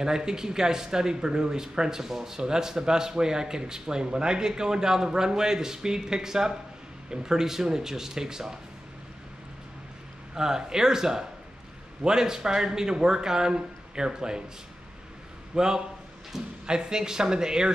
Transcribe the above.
And I think you guys studied Bernoulli's principle, so that's the best way I can explain. When I get going down the runway, the speed picks up, and pretty soon it just takes off. Erza, what inspired me to work on airplanes? Well, I think some of the air